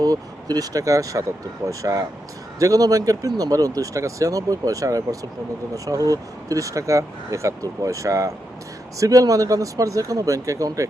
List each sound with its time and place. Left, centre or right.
0.0 s speech: right